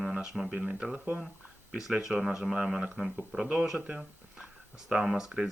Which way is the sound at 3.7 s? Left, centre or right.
Centre.